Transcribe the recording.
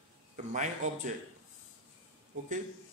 The mind object. Okay.